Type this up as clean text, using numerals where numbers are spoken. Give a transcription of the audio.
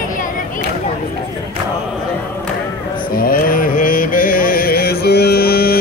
Sahib.